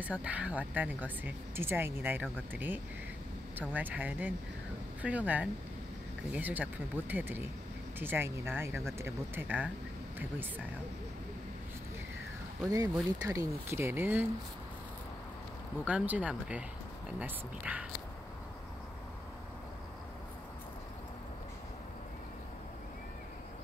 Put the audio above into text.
다 왔다는 것을, 디자인이나 이런 것들이 정말 자연은 훌륭한 그 예술작품의 모태들이, 디자인이나 이런 것들의 모태가 되고 있어요. 오늘 모니터링 길에는 모감주 나무를 만났습니다.